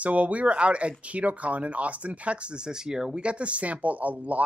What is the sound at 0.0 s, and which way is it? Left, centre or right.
Speech, right.